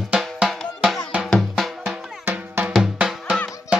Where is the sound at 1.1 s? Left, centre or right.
Right.